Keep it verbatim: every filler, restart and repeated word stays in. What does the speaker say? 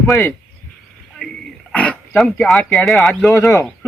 ભાઈ, ચમ કે આ કેડે હાથ દો છો?